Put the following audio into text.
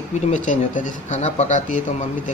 Liquid में change होता है। जैसे खाना पकाती है तो मम्मी।